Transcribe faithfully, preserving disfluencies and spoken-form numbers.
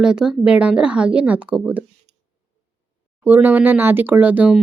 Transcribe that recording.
ಅಥವಾ ಬೇಡ ಅಂದರೆ ಹಾಗೆ ನಾದ್ಕೋಬೋದು. ಹೂರಣವನ್ನು ನಾದಿಕೊಳ್ಳೋದು.